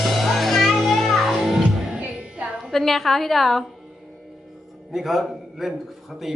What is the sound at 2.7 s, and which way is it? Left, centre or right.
Speech, centre.